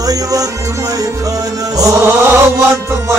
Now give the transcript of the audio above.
ونت مے خانس۔ ونت۔